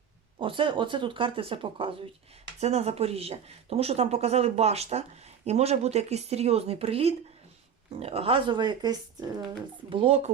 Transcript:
Оце тут карти все показують. Це на Запоріжжя. Тому що там показали башта, і може бути якийсь серйозний приліт, газовий якийсь блок.